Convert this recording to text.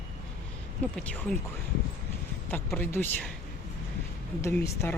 Ну, потихоньку так пройдусь до міста.